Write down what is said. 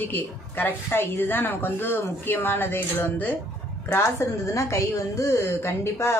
கரெக்டாக இதுதான் நமக்கு வந்து முக்கியமானது. இதில் வந்து கிராஸ் இருந்ததுன்னா கை வந்து கண்டிப்பாக.